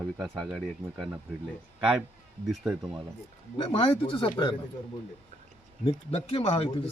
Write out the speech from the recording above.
महाविकास आघाडी एकमेकांना भिडले, काय दिसतंय तुम्हाला? नाही, महायुतीची सत्ता येणार, नक्की महायुतीची.